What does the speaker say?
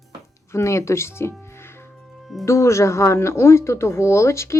В ниточці. Дуже гарно. Ось тут голочки.